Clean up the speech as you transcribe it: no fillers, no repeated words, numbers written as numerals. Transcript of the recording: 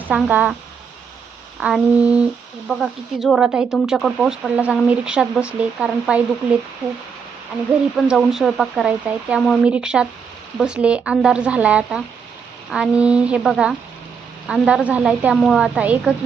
सांगा. आणि हे बघा किती जोरात आहे. तुमच्याकडं पाऊस पडला सांगा. मी रिक्षात बसले कारण पाय दुखलेत खूप आणि घरी पण जाऊन स्वयंपाक करायचा आहे, त्यामुळं मी रिक्षात बसले. अंधार झाला आहे आता आणि हे बघा अंधार झाला आहे, त्यामुळं आता एकच.